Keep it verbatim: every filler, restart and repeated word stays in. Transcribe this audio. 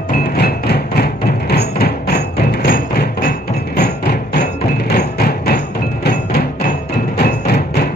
(no speech)